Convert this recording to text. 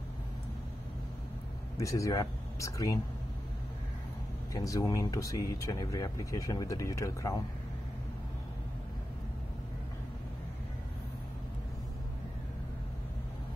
This is your app screen. You can zoom in to see each and every application with the digital crown.